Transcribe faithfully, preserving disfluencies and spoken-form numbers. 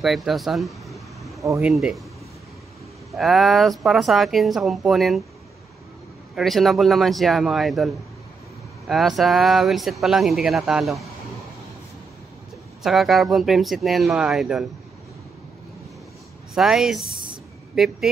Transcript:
five thousand o hindi. Uh, para sa akin, sa component, reasonable naman siya mga idol. Uh, sa wheelset pa lang hindi ka natalo. Saka carbon frame set na yan mga idol. Size fifty.